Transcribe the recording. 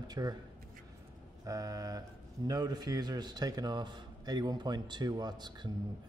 No diffusers taken off, 81.2 watts.